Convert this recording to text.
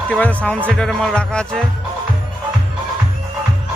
দেখতে পাচ্ছ সাউন্ড সেটারের মাল রাখা আছে।